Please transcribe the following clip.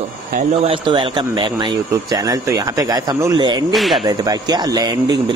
Hello guys, तो welcome back my YouTube channel. तो यहाँ पे गाइस हम लोग लैंडिंग कर रहे थे भाई, क्या लैंडिंग।